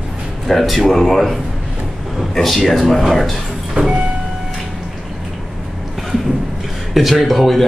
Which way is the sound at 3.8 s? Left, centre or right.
Right.